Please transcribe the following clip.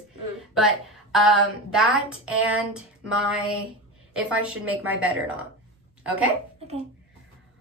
But that and my, if I should make my bed or not. Okay? Okay.